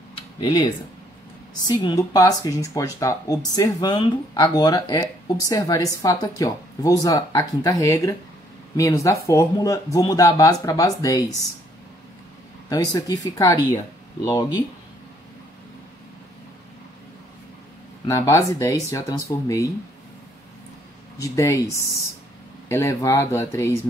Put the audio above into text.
Beleza. Segundo passo que a gente pode estar observando agora é observar esse fato aqui, ó. Eu vou usar a quinta regra, menos da fórmula, vou mudar a base para a base 10. Então, isso aqui ficaria log na base 10, já transformei, de 10 elevado a 3